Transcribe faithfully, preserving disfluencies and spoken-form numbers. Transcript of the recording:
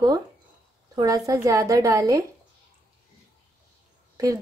को थोड़ा सा ज़्यादा डालें। फिर।